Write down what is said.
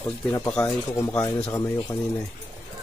Pag pinapakain ko, kumakain na sa kamay ko kanina eh.